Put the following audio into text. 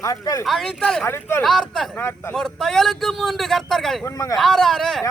ஆக்கல், அழித்தல், அழித்தல், காத்தல். காத்தல். ஒரு செயலுக்கு மூன்று கர்த்தர்கள். உண்மைங்க. யார் யாரு?